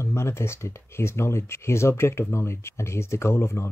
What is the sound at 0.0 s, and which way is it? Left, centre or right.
Speech, left.